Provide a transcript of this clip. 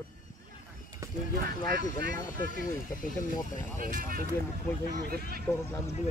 យើងឡើងពីកន្លែងអត់ទៅជួយតែពេលចឹងងាប់តែអូព្រោះវាក្មេងៗរត់ចូលរត់ឡើងលឿន។